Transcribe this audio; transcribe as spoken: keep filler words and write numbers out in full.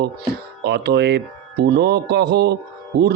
অতএব পুনঃ কহ।